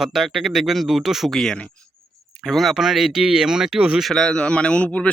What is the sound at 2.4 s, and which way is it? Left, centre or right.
Speech, centre.